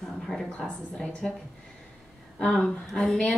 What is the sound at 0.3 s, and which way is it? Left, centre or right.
Speech, centre.